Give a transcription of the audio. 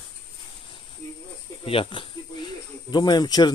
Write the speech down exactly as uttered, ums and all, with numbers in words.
Як? Думаємо,